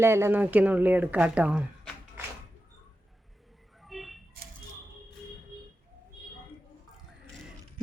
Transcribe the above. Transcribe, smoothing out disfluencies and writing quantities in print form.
ഇല നോക്കി നുള്ളിയെടുക്കാം കേട്ടോ.